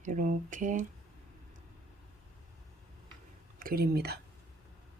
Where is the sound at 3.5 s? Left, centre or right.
Right.